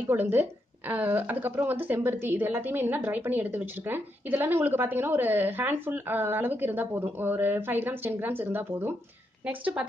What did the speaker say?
கொழுந்து, அதுக்கப்புறம் வந்து செம்பருத்தி, இது எல்லாத்தையுமே என்ன ட்ரை பண்ணி எடுத்து வச்சிருக்கேன். இதெல்லாமே உங்களுக்கு பார்த்தீங்கன்னா ஒரு ஹேண்ட்ஃபுல் அளவுக்கு இருந்தால் போதும். ஒரு 5 கிராம்ஸ் 10 கிராம்ஸ் இருந்தால் போதும். நெக்ஸ்ட்.